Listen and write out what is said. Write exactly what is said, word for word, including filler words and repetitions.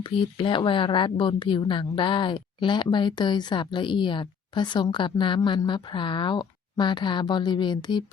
พิษและไวรัสบนผิวหนังได้ และใบเตยสับละเอียด ผสมกับน้ำมันมะพร้าว มาทาบริเวณที่